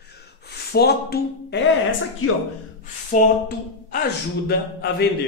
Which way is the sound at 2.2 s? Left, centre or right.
Left.